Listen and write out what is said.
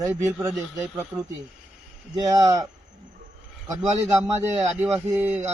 જય ભીલ પ્રદેશ, જય પ્રકૃતિ. જે આ કદવાલી ગામમાં જે આદિવાસી.